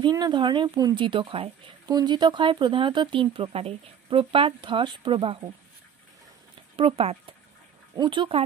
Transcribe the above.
বিভিন্ন ধরনের পুঞ্জিত ক্ষয়। পুঞ্জিত ক্ষয় প্রধানত তিন প্রকারের: প্রপাত, ধস, প্রবাহ। প্রপাত: উঁচু।